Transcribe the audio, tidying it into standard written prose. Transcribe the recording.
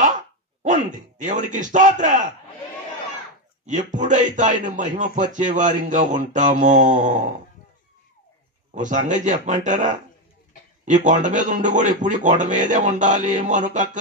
ఉంది. దేవునికి స్తోత్ర. ఎప్పుడైతే ఆయన మహిమపరిచే వారిగా ఉంటామో, ఓ సంగతి చెప్పమంటారా? ఈ కొండ మీద ఉండి కూడా ఎప్పుడు ఈ కొండ మీదే ఉండాలి ఏమో అనుకక్క.